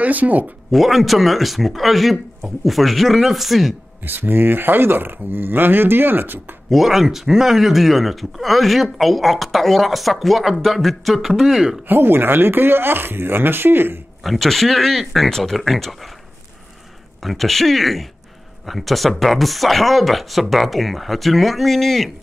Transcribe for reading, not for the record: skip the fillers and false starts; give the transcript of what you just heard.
اسمك؟ وأنت ما اسمك؟ أجب أو أفجر نفسي. اسمي حيدر. ما هي ديانتك؟ وأنت ما هي ديانتك؟ أجب أو أقطع رأسك وأبدأ بالتكبير. هون عليك يا أخي، أنا شيعي. أنت شيعي؟ انتظر انتظر، أنت شيعي، أنت سباب الصحابة، سباب أمهات المؤمنين.